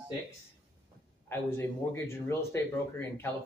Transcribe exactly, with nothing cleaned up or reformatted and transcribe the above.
Six. I was a mortgage and real estate broker in California.